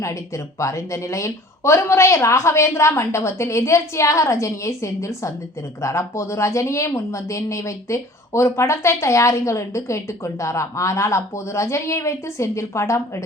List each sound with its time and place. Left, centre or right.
0.0 s a woman's voice: left